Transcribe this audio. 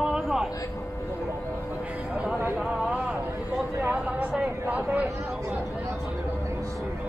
打打打啊！波先啊，打先，打先。